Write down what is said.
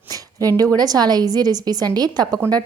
రెండు కూడా చాలా ఈజీ రెసిపీస్ అండి, తప్పకుండా.